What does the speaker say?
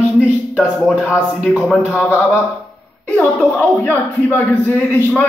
Nicht das Wort Hass in die Kommentare, aber ihr habt doch auch Jagdfieber gesehen. Ich meine,